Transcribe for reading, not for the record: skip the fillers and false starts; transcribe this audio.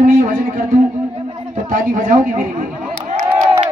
मैं ये भजन कर दूं तो ताली बजाओगे मेरे लिए?